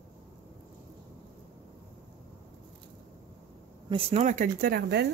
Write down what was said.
Mais sinon, la qualité a l'air belle.